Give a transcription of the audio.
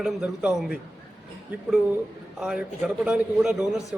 జరుగుతూ ఉంది. ఇప్పుడు ఆ యొక్క జరపడానికి కూడా డోనర్స్.